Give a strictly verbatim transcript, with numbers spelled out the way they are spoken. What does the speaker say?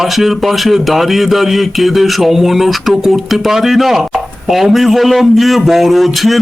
লাশের পাশে দাঁড়িয়ে দাঁড়িয়ে কেঁদে সময় নষ্ট করতে পারি না। আমি হলাম গিয়ে বড় ছেলে।